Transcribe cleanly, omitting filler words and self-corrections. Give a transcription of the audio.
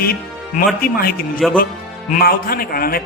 મળતી માહિતી મુજબ માવઠાને કારણે.